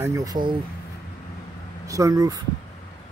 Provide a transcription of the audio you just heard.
Manual fold, sunroof.